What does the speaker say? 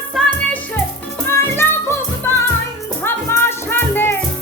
এসে মারলা বুক বাইন্ধা পাষাণে।